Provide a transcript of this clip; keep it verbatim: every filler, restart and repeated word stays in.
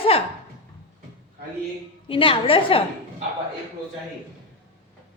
છે. ખાલી એક. એને આવડે છે. આપા એક લોચા.